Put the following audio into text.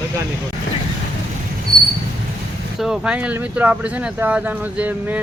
સો final મિત્રો, આપણે છે ને તળાજાનો જે મેન.